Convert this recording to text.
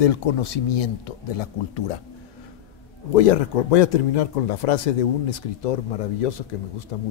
Del conocimiento, de la cultura. Voy a terminar con la frase de un escritor maravilloso que me gusta mucho.